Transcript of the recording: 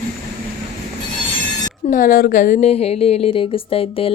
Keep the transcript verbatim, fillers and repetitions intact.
ನಾನು ಅವ್ರಿಗೆ ಅದನ್ನೇ ಹೇಳಿ ಹೇಳಿ ರೇಗಿಸ್ತಾ ಇದ್ದೆ.